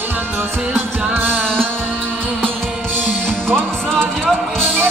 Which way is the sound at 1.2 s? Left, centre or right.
Centre.